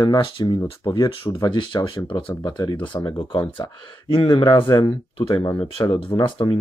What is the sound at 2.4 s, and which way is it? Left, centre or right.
Speech, left.